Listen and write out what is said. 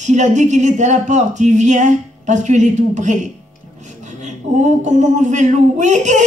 S'il a dit qu'il était à la porte, il vient parce qu'il est tout près. Oh, comment je vais le louer!